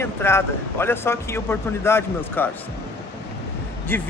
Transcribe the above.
Entrada. Olha só que oportunidade, meus caros. De